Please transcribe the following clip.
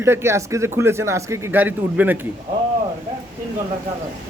এটা কি আজকে যে খুলেছেন, আজকে কি গাড়িতে উঠবে নাকি? হ্যাঁ, এটা 3 ঘন্টার কাজ আছে।